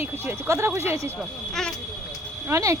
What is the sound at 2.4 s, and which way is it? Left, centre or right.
Speech, right.